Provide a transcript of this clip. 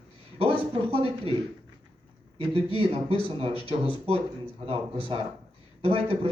І ось проходить рік. І тоді написано, що Господь, він згадав про Сару. Давайте.